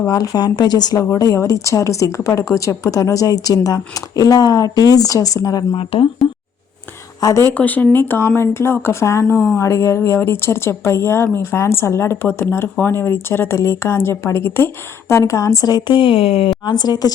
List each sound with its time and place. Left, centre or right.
0.1 s speech: left
6.2 s speech: centre
7.2 s speech: left
7.5 s speech: left
15.7 s speech: left